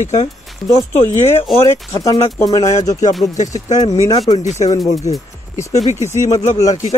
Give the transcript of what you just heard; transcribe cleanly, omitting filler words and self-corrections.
लिखा है। दोस्तों ये और एक खतरनाक कमेंट आया जो कि आप लोग देख सकते हैं, मीना 27 बोल के। इस पे भी किसी मतलब लड़की का।